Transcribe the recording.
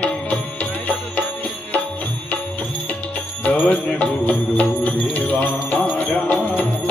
ધન્ય ગુરુ દેવા મારા.